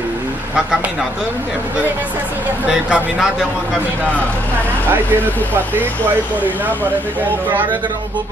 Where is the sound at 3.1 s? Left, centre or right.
Centre.